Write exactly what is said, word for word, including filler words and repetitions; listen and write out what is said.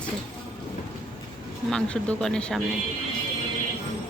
মাংসের দোকানের সামনে।